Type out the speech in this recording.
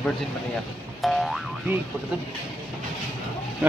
Virgin man niya. Big pagkatod.